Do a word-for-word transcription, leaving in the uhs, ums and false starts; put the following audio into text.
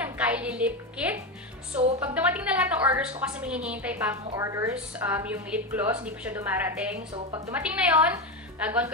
Ng Kylie Lip Kit. So, pag dumating na lahat ng orders ko, kasi may hinihintay pa akong orders, um, yung lip gloss, hindi pa siya dumarating. So, pag dumating na yon, gagawin ko.